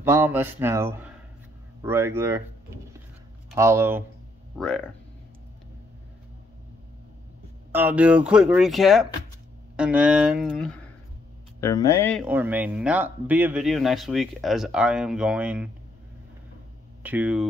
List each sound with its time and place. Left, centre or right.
0.0 s speech: centre
4.6 s speech: centre
7.7 s speech: centre
11.6 s speech: centre
17.0 s speech: centre